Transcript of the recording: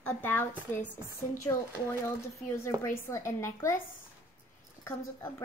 About this essential oil diffuser bracelet and necklace. It comes with a